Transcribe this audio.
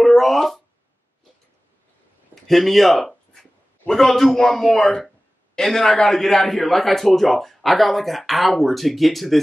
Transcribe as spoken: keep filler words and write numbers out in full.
Off, hit me up. We're gonna do one more, and then I gotta get out of here. Like I told y'all, I got like an hour to get to this.